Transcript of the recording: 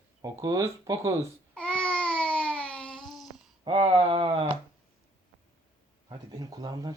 Hokus pokus. Aa. Hadi benim kulağımdan.